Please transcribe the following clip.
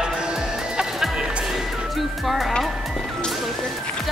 Too far out. Closer.